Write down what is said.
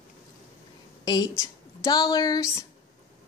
$8.